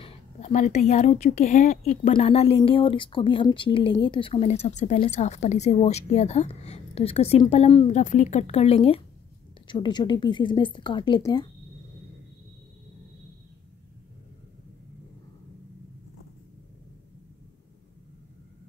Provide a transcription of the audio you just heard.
हमारे तैयार हो चुके हैं। एक बनाना लेंगे और इसको भी हम छील लेंगे। तो इसको मैंने सबसे पहले साफ़ पानी से वॉश किया था। तो इसको सिंपल हम रफली कट कर लेंगे। तो छोटे छोटे पीसेस में इसको काट लेते हैं।